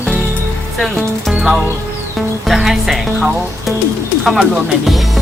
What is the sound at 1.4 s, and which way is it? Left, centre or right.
Speech, centre.